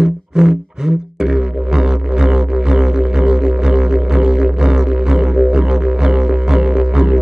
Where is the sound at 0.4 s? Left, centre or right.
Centre.